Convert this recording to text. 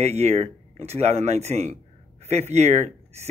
Mid-year in 2019. Fifth year